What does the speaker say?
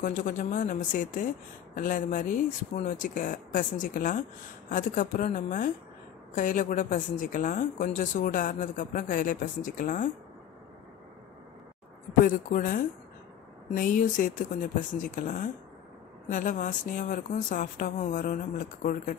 கொஞ்சம் கொஞ்சமாக நம்ம சேர்த்து நல்லா இது மாதிரி ஸ்பூன் வச்சு பிசைஞ்சிக்கலாம். அதுக்கப்புறம் நம்ம கையில் கூட பிசைஞ்சிக்கலாம். கொஞ்சம் சூடு ஆறுனதுக்கப்புறம் கையில் பிசைஞ்சிக்கலாம். இப்போ இது கூட நெய்யும் சேர்த்து கொஞ்சம் பிசைஞ்சிக்கலாம். நல்லா வாசனையாகவும் இருக்கும், சாஃப்டாகவும் வரும் நம்மளுக்கு கொழுக்கட்டை.